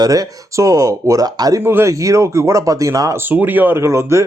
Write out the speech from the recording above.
so ஒரு அறிமுக ஹீரோவுக்கு கூட பார்த்தீங்கன்னா சூர்யா அவர்கள் வந்து